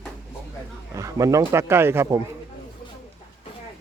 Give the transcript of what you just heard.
มันน้องตาใกล้ครับผม